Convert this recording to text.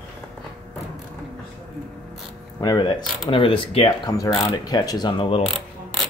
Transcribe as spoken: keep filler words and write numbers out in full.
Whenever that's, whenever this gap comes around, it catches on the little